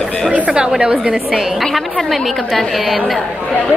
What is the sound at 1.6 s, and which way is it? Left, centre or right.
A woman's voice, centre.